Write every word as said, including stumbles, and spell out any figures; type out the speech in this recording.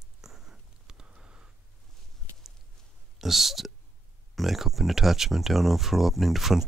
Just make up an attachment there now for opening the front.